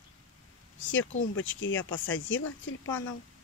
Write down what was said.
Все клумбочки я посадила тюльпанов.